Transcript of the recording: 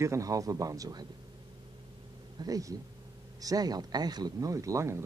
Een halve baan zou hebben. Maar weet je, zij had eigenlijk nooit langer.